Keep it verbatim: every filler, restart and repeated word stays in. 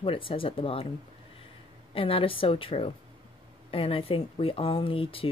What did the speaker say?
What it says at the bottom. And that is so true. And I think we all need to.